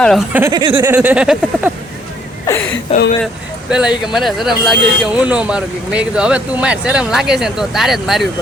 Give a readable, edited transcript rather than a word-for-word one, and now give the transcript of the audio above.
હવે પેલા એ કે મને શરમ લાગે કે હું ન મારું. કે મેં કીધું હવે તું માર, શરમ લાગે છે ને તો તારે જ મારવી પડે.